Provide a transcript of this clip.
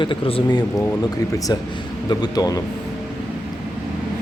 Я так розумію, бо воно кріпиться до бетону.